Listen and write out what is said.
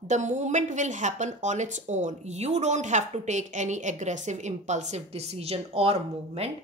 The movement will happen on its own. You don't have to take any aggressive, impulsive decision or movement.